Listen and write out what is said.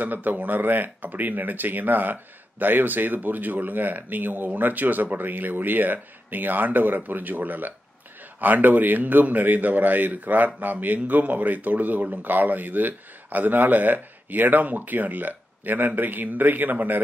பிரசன்னத்தை உணர்றேன் அப்படின்னு நினைச்சீங்கன்னா தயவு செய்து புரிஞ்சு கொள்ளுங்க, நீங்க உங்க உணர்ச்சி வசப்படுறீங்களே ஒழிய நீங்க ஆண்டவரை புரிஞ்சு கொள்ளலை. ஆண்டவர் எங்கும் நிறைந்தவராயிருக்கிறார். நாம் எங்கும் அவரை தொழுது கொள்ளும் காலம் இது. அதனால இடம் முக்கியம் இல்லை. ஏன்னா இன்றைக்கு நம்ம நிறைய